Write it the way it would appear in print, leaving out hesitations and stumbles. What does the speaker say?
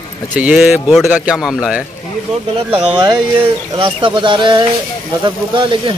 अच्छा, ये बोर्ड का क्या मामला है? ये बोर्ड गलत लगा हुआ है। ये रास्ता बता रहा है गदरपुर का, लेकिन।